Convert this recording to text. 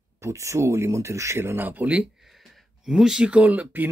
Pozzuoli, Monterusciello, Napoli. Musical.